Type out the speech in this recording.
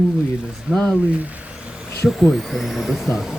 І не знали, що коїться на небесах.